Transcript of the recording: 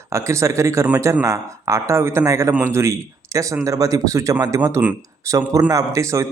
अखेर सरकारी कर्मचाऱ्यांना आठवा वेतन आयोगाला मंजुरी. त्या संदर्भात एपिसोडच्या माध्यमातून संपूर्ण अपडेट.